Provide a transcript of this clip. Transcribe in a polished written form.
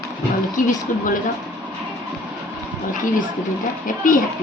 বলো কি বিস্কুট বলে দাও, বলো কি বিস্কুট এটা? Happy happy.